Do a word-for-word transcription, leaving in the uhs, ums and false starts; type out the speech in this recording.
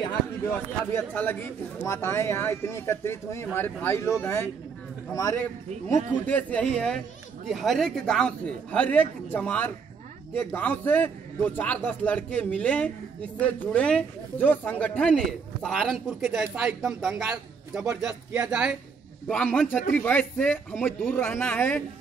यहाँ की व्यवस्था भी अच्छा लगी, माताएं यहाँ इतनी एकत्रित हुई, हमारे भाई लोग हैं। हमारे मुख्य उद्देश्य यही है कि हर एक गांव से, हर एक चमार के गांव से दो चार दस लड़के मिले, इससे जुड़े। जो संगठन है सहारनपुर के जैसा एकदम दंगा जबरदस्त किया जाए। ब्राह्मण क्षत्रिय वैश्य से हमें दूर रहना है।